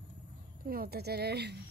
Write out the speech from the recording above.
No,